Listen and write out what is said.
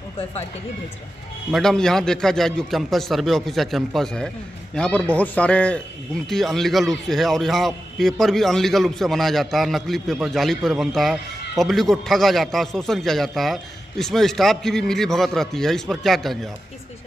उनको FIR के लिए भेज रहे हैं। मैडम, यहाँ देखा जाए जो campus survey office का कैंपस है, यहाँ पर बहुत सारे गुमती अनलीगल रूप से है और यहाँ पेपर भी अनलीगल रूप से बनाया जाता है, नकली पेपर, जाली पेपर बनता है, पब्लिक को ठगा जाता है, शोषण किया जाता है। इसमें स्टाफ की भी मिली भगत रहती है, इस पर क्या कहेंगे आप? इस विषय?